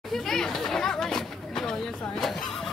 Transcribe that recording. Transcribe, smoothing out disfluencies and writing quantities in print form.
You're not running. No, yes, I am.